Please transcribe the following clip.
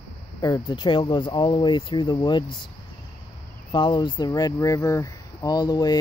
Or the trail goes all the way through the woods, follows the Red River all the way.